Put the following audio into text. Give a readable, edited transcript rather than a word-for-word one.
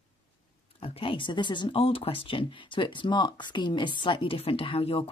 Okay, so this is an old question, so its mark scheme is slightly different to how your